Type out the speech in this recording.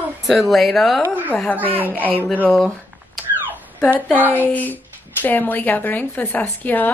So later we're having a little birthday family gathering for Saskia.